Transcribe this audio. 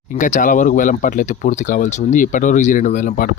ఇంకా చాలా వరకు వేలంపాట్లు అయితే పూర్తి కావాల్సి ఉంది. ఇప్పటివరకు జరిగిన వేలంపాట.